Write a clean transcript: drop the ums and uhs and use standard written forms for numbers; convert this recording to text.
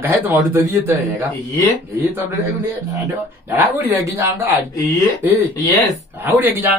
He tũmaũndũ tũthiĩte wega. Ĩĩ, tondũ rĩu ndaragũrire nginya ngari. Ĩĩ. Aragũrire nginya.